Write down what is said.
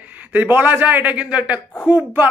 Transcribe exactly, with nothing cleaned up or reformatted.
তাই বলা যায় এটা কিন্তু একটা খুব ভালো।